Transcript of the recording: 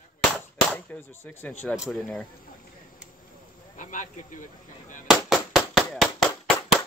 I think those are 6-inch that I put in there. I might could do it coming down there. Yeah.